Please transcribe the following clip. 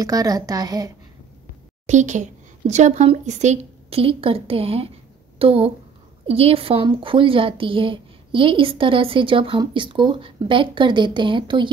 का रहता है। ठीक है, जब हम इसे क्लिक करते हैं तो ये फॉर्म खुल जाती है। ये इस तरह से जब हम इसको बैक कर देते हैं तो।